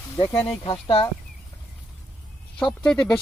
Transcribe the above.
দেখেন এই ঘাসটা সবচাইতে বেশি।